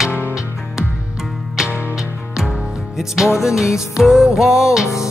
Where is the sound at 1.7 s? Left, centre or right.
Right.